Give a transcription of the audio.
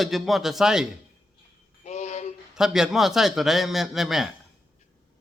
อยู่มอเตอร์ไซค์ แม่น ทะเบียนมอเตอร์ไซค์ตัวใดแม่แม่แม่